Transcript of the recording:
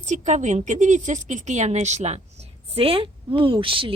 Цікавинки. Дивіться, скільки я знайшла. Це мушлі.